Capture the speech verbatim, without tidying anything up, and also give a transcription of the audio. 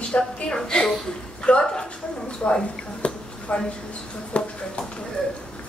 Stadt gehen und so Leute ansprechen, aber es war eigentlich gar nicht so peinlich, wie ich es mir vorgestellt hatte.